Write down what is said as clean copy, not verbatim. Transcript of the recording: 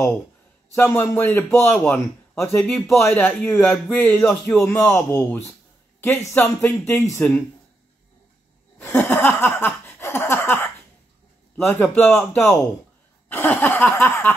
Someone wanted to buy one. I said, if you buy that, you have really lost your marbles. Get something decent. Like a blow-up doll.